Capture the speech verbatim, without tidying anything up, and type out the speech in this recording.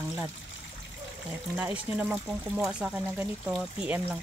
Tanglad. Kaya kung nais nyo naman pong kumuha sa akin ng ganito, P M lang.